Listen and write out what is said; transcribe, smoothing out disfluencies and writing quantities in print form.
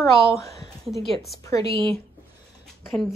Overall, I think it's pretty convenient.